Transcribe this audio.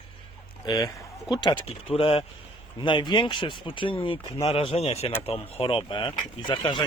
Kurczaczki, które największy współczynnik narażenia się na tą chorobę i zakażenia.